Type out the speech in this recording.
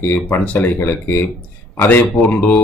பன்சலைகளுக்கு, அதே போன்று.